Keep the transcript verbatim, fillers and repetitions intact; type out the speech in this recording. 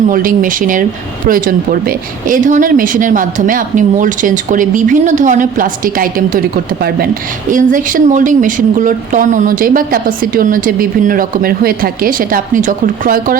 Moulding মেশিনের প্রয়োজন পড়বে। এই ধরনের মেশিনের মাধ্যমে আপনি মোল্ড চেঞ্জ করে বিভিন্ন ধরনের প্লাস্টিক আইটেম তৈরি করতে পারবেন। ইনজেকশন মোল্ডিং মেশিনগুলোর টন অনুযায়ী বা ক্যাপাসিটি অনুযায়ী বিভিন্ন রকমের হয়ে থাকে। সেটা আপনি যখন ক্রয় করার